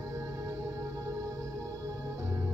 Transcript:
(no speech)